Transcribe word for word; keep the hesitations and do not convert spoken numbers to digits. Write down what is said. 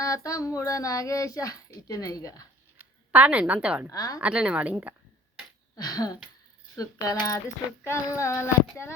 తమ్ముడ నాగేశ ఇట్లనే ఇక. పాడండి అంతే వాడు. ఆ? అట్లనే వాడు ఇంకా. సుక్కలాది సుక్కల్లో లచ్చల.